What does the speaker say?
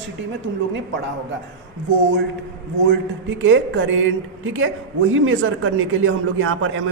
में तुम लोग ने पढ़ा होगा, वोल्ट, ठीक है, करेंट, ठीक है, वही मेजर करने के लिए हम लोग यहाँ पर।